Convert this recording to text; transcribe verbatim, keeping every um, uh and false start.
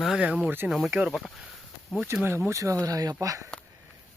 நான் வேகமாக ஓடிச்சு, நமக்கே ஒரு பக்கம் மூச்சு மேலே மூச்சு வாங்குறாயப்பா.